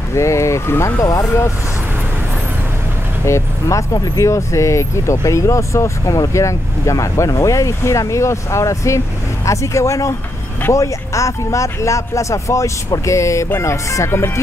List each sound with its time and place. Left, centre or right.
0.1 s speech: left
3.3 s speech: left